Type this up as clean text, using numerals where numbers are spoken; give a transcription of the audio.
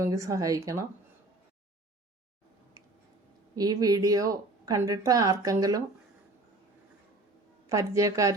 സഹായിക്കണം. ഈ വീഡിയോ കണ്ടിട്ട് ആർക്കെങ്കിലും പരിചയക്കാർ.